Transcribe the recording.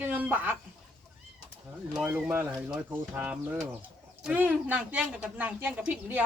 กินลำบาก ลอยลงมาแล้วให้ลอยโทรถามเด้อ นั่งเตียงกับนั่งเตียงกับพริกเดียว